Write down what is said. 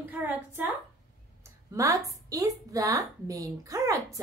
Character. Max is the main character.